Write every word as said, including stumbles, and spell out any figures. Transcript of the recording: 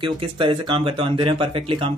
कि वो किस तरह से काम करता है, अंधेरे में परफेक्टली काम।